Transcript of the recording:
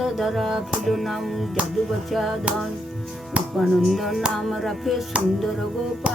রাখিল নাম যাদু বাছা ধন। উপানন্দ নাম রাখে সুন্দর গোপাল।